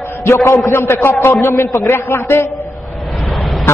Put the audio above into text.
យកកូនខ្ញុំទៅកប់កូនខ្ញុំមានពង្រះខ្លះទេ?